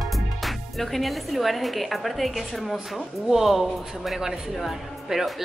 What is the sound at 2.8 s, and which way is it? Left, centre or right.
Speech, centre.